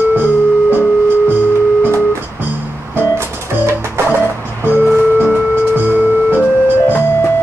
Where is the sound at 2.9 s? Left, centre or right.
Right.